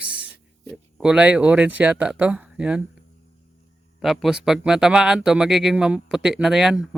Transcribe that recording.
Kulay orange yata to. Yan. Tapos pag matamaan to, magiging puti na yan.